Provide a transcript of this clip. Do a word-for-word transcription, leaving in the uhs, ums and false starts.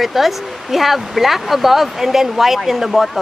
Turtles, you have black above and then white, white in the bottom.